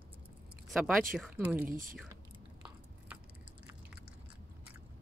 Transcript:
Собачьих, ну и лисьих.